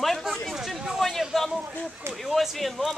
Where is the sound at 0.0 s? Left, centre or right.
Centre.